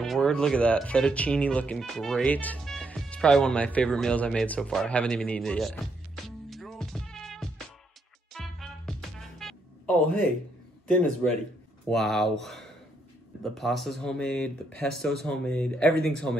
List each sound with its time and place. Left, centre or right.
0.0 s speech: centre
8.3 s music: centre
9.4 s a sound: centre
11.9 s speech: centre